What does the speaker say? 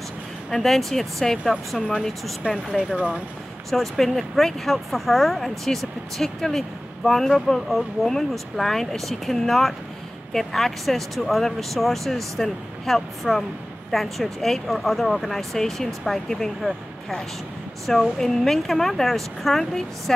And then she had saved up some money to spend later on. So it's been a great help for her, and she's a particularly vulnerable old woman who's blind, and she cannot get access to other resources than help from DanChurchAid or other organizations by giving her cash. So in Minkama there is currently